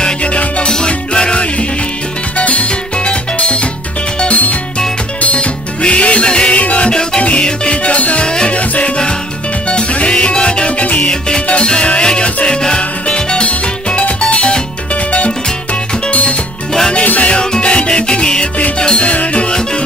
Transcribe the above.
Jodongo muoch dwaro iyi. Wiyi mane igodo king'iyo picha otoyo e josega. Mane igodo king'iyo picha otoyo e josega. Wang'i mayom bende king'iyo picha otoyo luo.